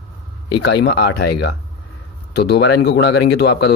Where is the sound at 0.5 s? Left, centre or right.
Left.